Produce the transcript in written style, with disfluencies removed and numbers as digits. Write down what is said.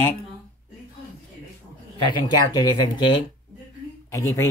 Ça, c'est une carte que j'ai fabriquée avec des.